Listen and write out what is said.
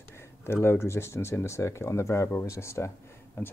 the load resistance in the circuit on the variable resistor. And so